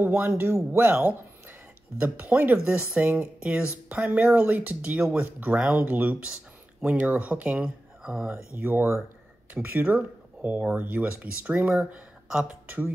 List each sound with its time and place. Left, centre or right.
0.2 s speech: right
7.6 s speech: centre
8.5 s speech: right
12.6 s speech: right